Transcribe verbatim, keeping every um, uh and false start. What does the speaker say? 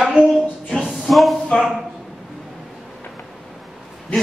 L'amour dure sans fin. Les